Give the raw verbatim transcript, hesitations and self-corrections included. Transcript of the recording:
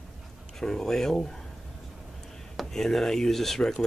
from Vallejo, and then I use this regular.